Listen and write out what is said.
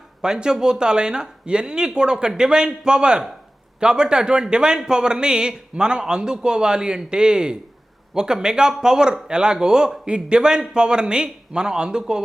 పంచభూతాలైనా ఇవన్నీ కూడా ఒక డివైన్ పవర్. కాబట్టి అటువంటి డివైన్ పవర్ని మనం అందుకోవాలి అంటే ఒక మెగా పవర్ ఎలాగో ఈ డివైన్ పవర్ని మనం అందుకోవాలి.